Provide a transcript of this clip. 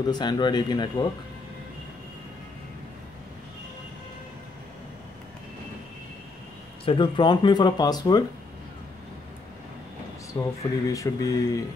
this AndroidAP network. So it will prompt me for a password. So hopefully we should be